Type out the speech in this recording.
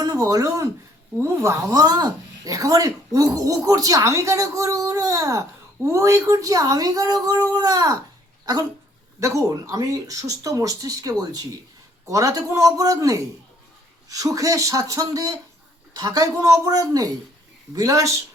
বলুন, ও বাবা, একেবারে ও ও করছে আমি কেন করবো না, ও এ করছে আমি কেন করবো না। এখন দেখুন, আমি সুস্থ মস্তিষ্কে বলছি, করাতে কোনো অপরাধ নেই, সুখে স্বাচ্ছন্দ্যে থাকায় কোনো অপরাধ নেই, বিলাস।